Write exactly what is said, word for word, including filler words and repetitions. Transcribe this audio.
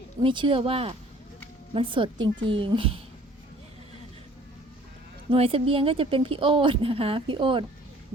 ไม่เชื่อว่า มันสดจริงๆ หน่วยเสบียงก็จะเป็นพี่โอ๊ตนะคะ พี่โอ๊ต